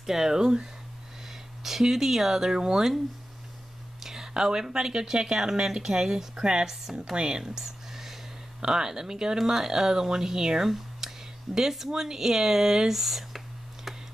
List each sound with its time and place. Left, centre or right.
0.0 s speech: centre
1.6 s speech: centre
4.0 s whispering: centre
4.3 s speech: right
7.6 s a sound: centre
8.5 s speech: right
9.4 s speech: centre
10.7 s a sound: centre
11.9 s speech: centre
13.9 s computer keyboard: centre